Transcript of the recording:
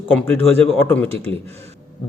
Complete হয়ে যাবে automatically.